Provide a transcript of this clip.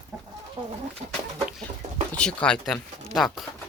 Почекайте. Так.